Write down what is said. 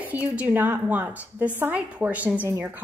If you do not want the side portions in your